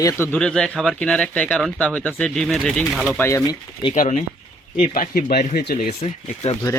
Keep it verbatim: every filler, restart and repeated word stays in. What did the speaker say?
এত দূরে যায় খাবার কেনার একটাই কারণ, তা হইতাছে ডিমের রেটিং ভালো পাই আমি, এই কারণে। এই পাখি বাইর হয়ে চলে গেছে, একটা ধরে।